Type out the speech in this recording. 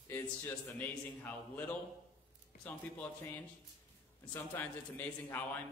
It's just amazing how little some people have changed. And sometimes it's amazing how I'm